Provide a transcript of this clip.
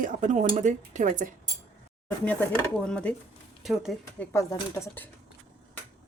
आपण ओव्हनमध्ये ठेवायचं आहे. तर मी आता हे ओव्हनमध्ये ठेवते एक 5-10 मिनिटासाठी.